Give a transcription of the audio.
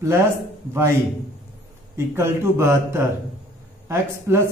Plus y equal to 72, x plus.